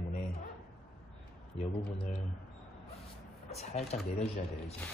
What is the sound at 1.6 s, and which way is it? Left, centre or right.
Speech, left.